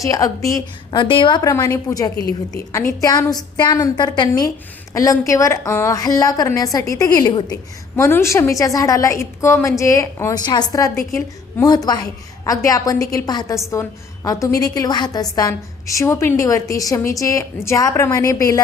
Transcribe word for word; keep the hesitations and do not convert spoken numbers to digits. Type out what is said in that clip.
अगदी देवाप्रमाणे पूजा केली होती आणि त्यानुस त्यानंतर त्यांनी लंकेवर हल्ला करण्यासाठी ते गेले होते. म्हणून शमीच्या झाडाला इतकं म्हणजे शास्त्रात देखील महत्त्व आहे. अगदी आपण देखील पाहत असतो, तुम्ही देखील वाहत असतान, शिवपिंडीवरती शमीचे ज्याप्रमाणे बेला.